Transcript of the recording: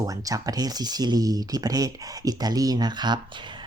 วนจากประเทศซิซิลีที่ประเทศอิตาลีนะครับ